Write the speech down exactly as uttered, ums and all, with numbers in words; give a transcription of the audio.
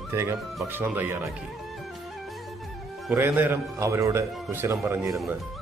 പ്രത്യേക ഭക്ഷണം തയ്യാറാക്കി. കുറേ നേരം അവരോട് കുശലം പറഞ്ഞിരുന്ന്.